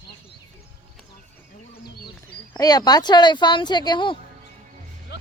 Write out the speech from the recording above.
અહીંયા પાછળ ફાર્મ છે કે હું?